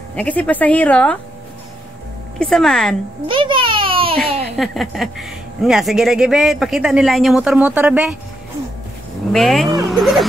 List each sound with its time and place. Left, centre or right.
0.1 s a man's voice: centre
2.3 s a man's voice: centre
3.3 s a sound: centre
4.6 s a man's voice: centre
9.3 s a man's voice: centre